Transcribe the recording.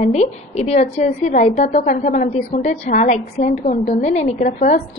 అండి. ఇది వచ్చేసి రైతాతో కనుక మనం తీసుకుంటే చాలా ఎక్సలెంట్గా ఉంటుంది. నేను ఇక్కడ ఫస్ట్